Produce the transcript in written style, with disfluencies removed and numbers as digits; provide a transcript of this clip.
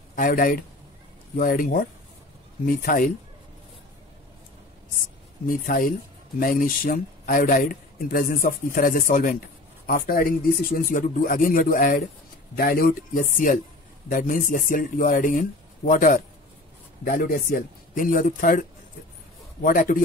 Iodide. You are adding what? Methyl magnesium iodide in presence of ether as a solvent. After adding these students, you have to do again, you have to add dilute HCl. That means HCl you are adding in water, dilute HCl. Then you have to third, what activity?